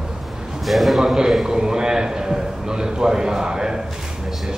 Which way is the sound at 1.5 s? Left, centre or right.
Centre.